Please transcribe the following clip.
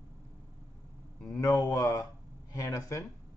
Noah Hanifin.